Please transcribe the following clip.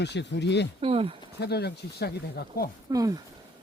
씨 둘이 응, 세도 정치 시작이 돼갖고 응.